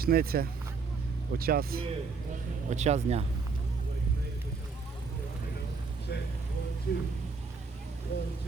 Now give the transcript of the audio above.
Почнеться о час дня.